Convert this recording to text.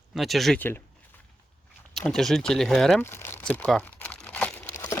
Натяжитель. Натяжитель ГРМ цепка.